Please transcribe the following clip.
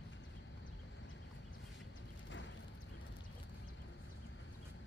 (no speech)